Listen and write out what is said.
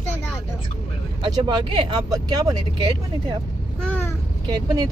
अच्छा भागे आप क्या बने थे? कैट बने थे आप? हाँ। कैट बने।